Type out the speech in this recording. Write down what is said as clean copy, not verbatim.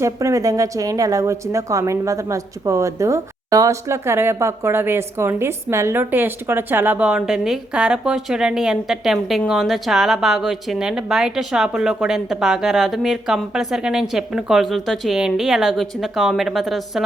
చెప్పిన విధంగా చేయండి. ఎలాగ వచ్చిందో కామెంట్ మాత్రం మర్చిపోవద్దు. లాస్ట్లో కరివేపాకు కూడా వేసుకోండి. స్మెల్ టేస్ట్ కూడా చాలా బాగుంటుంది. కారపూస చూడండి ఎంత టెంప్టింగ్గా ఉందో, చాలా బాగా వచ్చిందండి. బయట షాపుల్లో కూడా ఎంత బాగా రాదు. మీరు కంపల్సరిగా నేను చెప్పిన కొలతలతో చేయండి. ఎలాగొచ్చిందో కామెంట్ మాత్రం అస్సలు.